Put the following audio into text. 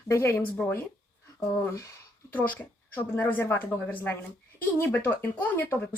Дає їм зброї трошки, щоб не розірвати договір з Леніним. І нібито інкогніто випускає.